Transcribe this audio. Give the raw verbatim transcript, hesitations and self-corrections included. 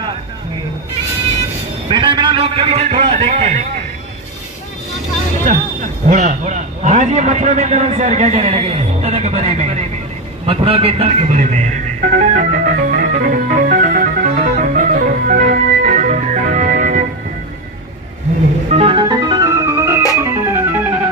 बेटा मेरा लोग के पीछे थोड़ा देख के थोड़ा। हाँ जी, मथुरा वृंदावन शहर क्या कहने लगे? के बारे में, मथुरा के के बारे में।